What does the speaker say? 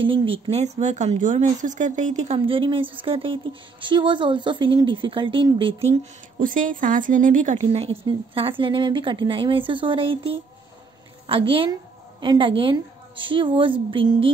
Feeling weakness, वह कमज़ोर महसूस कर रही थी, कमजोरी महसूस कर रही थी। She was also feeling difficulty in breathing, उसे सांस लेने में भी कठिनाई महसूस हो रही थी। Again and again she was bringing।